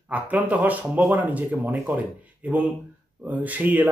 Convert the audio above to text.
আক্রান্ত হওয়ার সম্ভাবনা নিজেকে মনে করেন এবং সেই